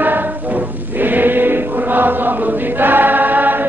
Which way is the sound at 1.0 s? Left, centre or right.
Right.